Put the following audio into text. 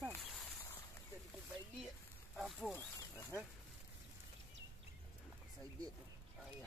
Acha nikusaidie hapo. Aha. Nikusaidie tu. Haya.